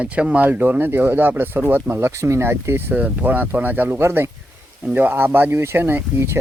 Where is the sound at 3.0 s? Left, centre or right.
Right.